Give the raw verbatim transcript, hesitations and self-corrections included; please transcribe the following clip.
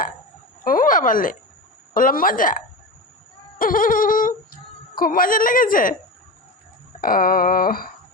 ও বাবালে, বললাম মজা, খুব মজা লেগেছে। ও।